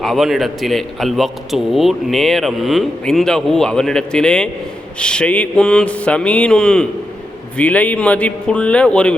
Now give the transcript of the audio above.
அவனிடத்திலே, அல் வக்து நேரம், இந்தஹு அவனிடத்திலே, ஷைஉன் சமீனுன் விலை மதிப்புள்ள ஒரு.